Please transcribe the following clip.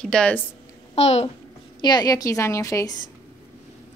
He does. Oh, you got yuckies on your face.